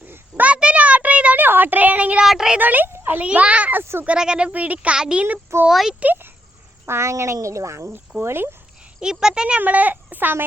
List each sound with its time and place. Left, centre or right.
0.1 s a sound: right
2.2 s speech: centre
2.6 s speech: right
2.9 s a sound: right
3.2 s speech: centre
5.6 s speech: centre
6.8 s a woman's voice: right
8.2 s speech: right
9.0 s speech: centre
9.6 s speech: right